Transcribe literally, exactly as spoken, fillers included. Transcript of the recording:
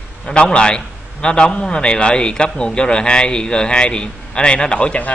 Nó đóng lại, nó đóng này lại thì cấp nguồn cho R hai, thì R hai thì ở đây nó đổi trạng thái.